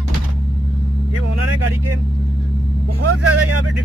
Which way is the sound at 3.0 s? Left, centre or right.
Right.